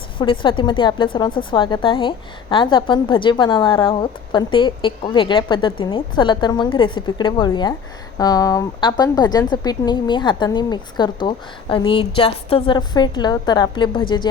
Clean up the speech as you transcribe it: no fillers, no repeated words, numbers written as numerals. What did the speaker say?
Foodie स्वातीमध्ये आपल्या सर्वांचं स्वागत आहे. आज आपण भजे बनवणार आहोत, पण ते एक वेगळ्या पद्धतीने. चला तर मग रेसिपीकडे वळूया. आपण भज्यांचं पीठ नेहमी हाताने मिक्स करतो आणि जास्त जर फेटलं तर आपले भजे जे